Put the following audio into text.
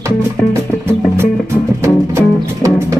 (no speech)